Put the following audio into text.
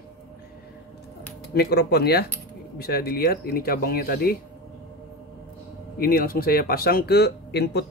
Mikrofon ya. Bisa dilihat ini cabangnya tadi. Ini langsung saya pasang ke input.